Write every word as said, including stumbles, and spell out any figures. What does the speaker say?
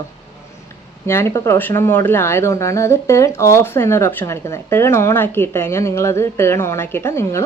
ഞാനിപ്പോൾ പ്രൊഫഷണൽ മോഡിലായതുകൊണ്ടാണ് അത് turn of എന്നൊരു ഓപ്ഷൻ കാണിക്കുന്നത്. ടേൺ ഓൺ ആക്കിയിട്ട് കഴിഞ്ഞാൽ നിങ്ങളത് ടേൺ ഓൺ ആക്കിയിട്ടാൽ നിങ്ങളും.